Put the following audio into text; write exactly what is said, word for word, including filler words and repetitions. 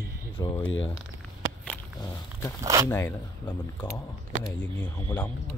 Rồi à, các cái này đó là mình có, cái này dường như không có đóng.